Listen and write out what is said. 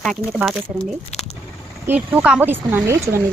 Packing అయితే బాగా చేశారండి. ఈ 2 కాంబో తీసుకున్నాండి. చూడండి.